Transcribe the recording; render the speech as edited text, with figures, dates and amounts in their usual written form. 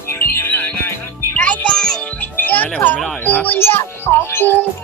ไม่ได้ ไม่แหลกบอลไม่ได้ฮะ กูเรียกของกู